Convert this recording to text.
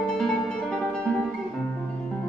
(no speech)